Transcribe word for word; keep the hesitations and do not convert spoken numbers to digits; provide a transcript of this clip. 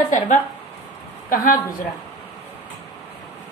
वक्त कहाँ गुजरा?